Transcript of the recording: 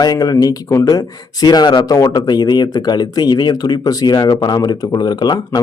அபாயங்களை நீக்கி கொண்டு சீரான ரத்த ஓட்டத்தை இதயத்துக்கு அளித்து இதய துடிப்பை சீராக பராமரித்துக் கொள்வதற்கெல்லாம் நம்ம.